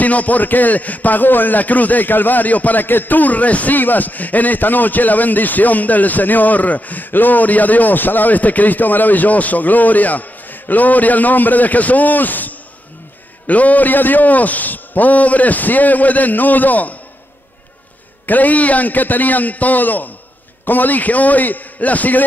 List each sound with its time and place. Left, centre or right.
0.0 s a man's voice: left
18.2 s a man's voice: left